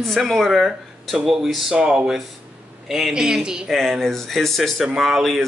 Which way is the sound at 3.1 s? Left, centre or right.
Centre.